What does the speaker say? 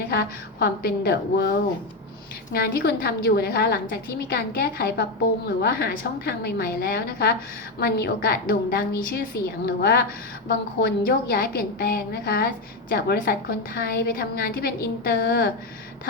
นะคะ ความเป็น The World งานที่คุณทำอยู่นะคะ หลังจากที่มีการแก้ไขปรับปรุง หรือว่าหาช่องทางใหม่ ๆ แล้วนะคะ มันมีโอกาสโด่งดังมีชื่อเสียง หรือว่าบางคนโยกย้ายเปลี่ยนแปลงนะคะ จากบริษัทคนไทยไปทำงานที่เป็นอินเตอร์